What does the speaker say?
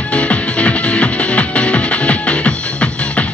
(no speech)